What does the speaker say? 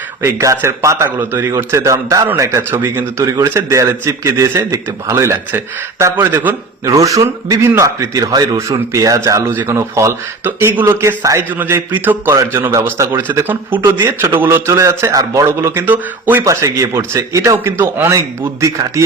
ওই গাছের পাতাগুলো তৈরি করছে। দারুণ একটা ছবি কিন্তু তৈরি করেছে, দেয়ালে চিপকে দিয়েছে, দেখতে ভালোই লাগছে। তারপরে দেখুন রসুন বিভিন্ন আকৃতির হয়, রসুন, পেঁয়াজ, আলু, যে কোনো ফল। তো এইগুলোকে সাইজ অনুযায়ী পৃথক করার জন্য ব্যবস্থা করেছে। দেখুন ফুটো দিয়ে ছোটগুলো চলে যাচ্ছে আর বড়গুলো কিন্তু ওই পাশে গিয়ে পড়ছে। এটাও কিন্তু অনেক বুদ্ধি খাটিয়ে।